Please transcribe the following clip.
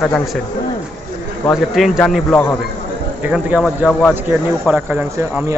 Junction. তো আজকে train journey blog হবে। এখান থেকে আমরা যাবো আজকে নিউ ফারাক্কা জাংশন। আমি।